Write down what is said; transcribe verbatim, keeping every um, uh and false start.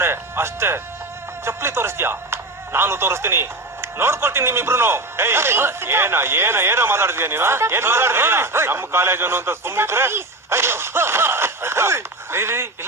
ಅಷ್ಟೇ. ಚಪ್ಪಲಿ ತೋರಿಸ್ತೀಯಾ? ನಾನು ತೋರಿಸ್ತೀನಿ, ನೋಡ್ಕೊಳ್ತೀನಿ ನಿಮ್ಮಿಬ್ರು. ಏಯ್, ಏನ ಏನ ಏನ ಮಾತಾಡ್ತೀಯ ನೀನು? ಏನ್ ಮಾತಾಡ್ತೀಯ? ನಮ್ಮ ಕಾಲೇಜು ಅಂತ ಸುಮ್ಮನಿದ್ರೆ.